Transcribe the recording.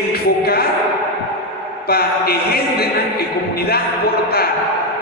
Enfoká pa e hendenan, e komunidat por ta.